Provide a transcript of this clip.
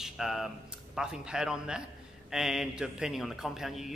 buffing pad on that, and depending on the compound you